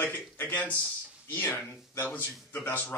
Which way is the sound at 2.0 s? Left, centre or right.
Left.